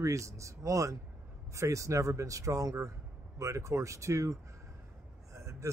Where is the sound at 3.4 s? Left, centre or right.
Right.